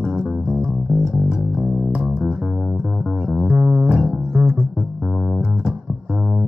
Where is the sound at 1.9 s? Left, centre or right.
Right.